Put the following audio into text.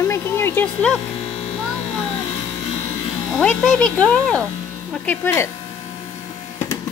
Making you just look. Wait, baby girl. Okay, put it.